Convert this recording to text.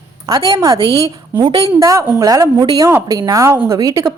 அதே மாதிரி முடிந்தால் உங்களால் முடியும் அப்படின்னா உங்கள் வீட்டுக்கு